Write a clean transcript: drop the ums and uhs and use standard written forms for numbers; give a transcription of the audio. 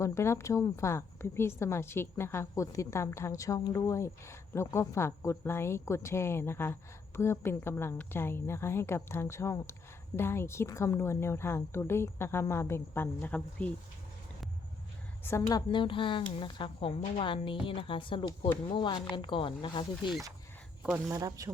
ก่อนไปรับชมฝากพี่ๆสมาชิกนะคะ กดติดตามทางช่องด้วย แล้วก็ฝากกดไลค์กดแชร์นะคะ เพื่อเป็นกำลังใจนะคะ ให้กับทางช่องได้คิดคำนวณแนวทางตัวเลขนะคะ มาแบ่งปันนะคะพี่ๆสำหรับแนวทางนะคะของเมื่อวานนี้นะคะ สรุปผลเมื่อวานกันก่อนนะคะพี่ๆก่อนมารับชม